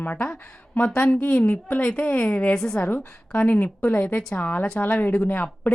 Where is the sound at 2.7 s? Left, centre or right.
Left.